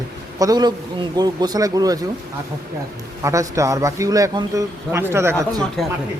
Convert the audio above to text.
কতগুলো গোশালায় গরু আছে গো? 28টা আছে। 28টা। আর বাকিগুলো এখন তো 5টা দেখাচ্ছে। মাঠে আছে।